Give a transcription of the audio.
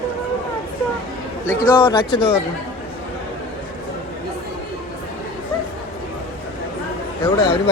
ലക്കിതോ പറഞ്ഞു, അച്ഛൻ പറഞ്ഞു. എവിടെ അവർ?